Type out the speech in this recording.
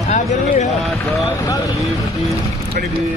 5, 10, 15, 20, 25.